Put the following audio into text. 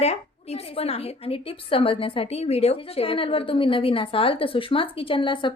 Tips पण आहेत आणि टिप्स समजण्यासाठी व्हिडिओ चॅनलवर तुम्ही नवीन असाल तर सुषमाच किचनला.